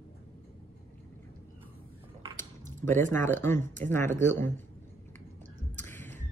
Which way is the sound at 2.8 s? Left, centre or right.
Centre.